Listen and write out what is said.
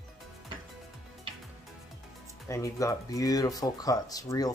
And you've got beautiful cuts, real